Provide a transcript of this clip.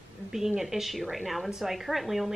being an issue right now. And so I currently only